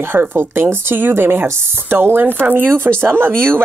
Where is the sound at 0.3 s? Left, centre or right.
Right.